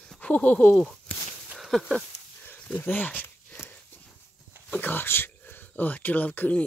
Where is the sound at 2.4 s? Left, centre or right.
Left.